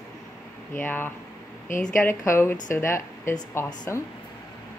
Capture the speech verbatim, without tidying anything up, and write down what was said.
Yeah. And he's got a code, so that is awesome.